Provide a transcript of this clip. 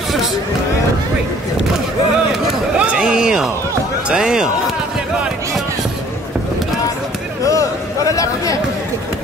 Damn. Damn. Good. Go to left again.